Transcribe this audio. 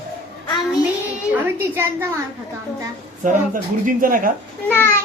आम्ही टीचरांचा मार खातो आमचा. सरांचा, गुरुजींचा नाही खात? नाही.